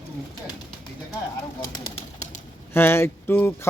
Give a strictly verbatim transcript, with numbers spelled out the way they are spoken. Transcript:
বুঝছেন, এই জায়গায় আরো ঘর করবে। হ্যাঁ, একটু।